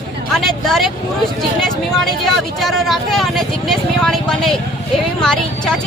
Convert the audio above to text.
અને દરેક પુરુષ જિગ્નેશ મેવાણી જેવા વિચારો રાખે અને જિગ્નેશ મેવાણી બને એવી મારી ઈચ્છા છે.